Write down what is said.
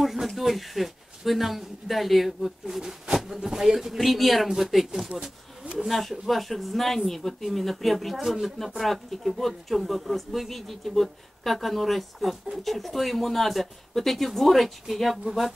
Можно дольше вы нам дали вот примером вот этим вот ваших знаний, вот именно приобретенных на практике. Вот в чем вопрос. Вы видите, вот как оно растет, что ему надо. Вот эти горочки я бы вообще.